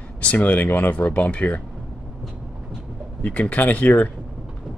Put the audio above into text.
Simulating going over a bump here. You can kind of hear.